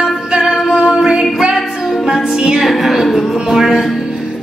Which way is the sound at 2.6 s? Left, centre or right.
Centre.